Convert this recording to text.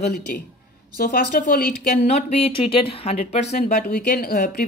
So first of all, it cannot be treated 100%, but we can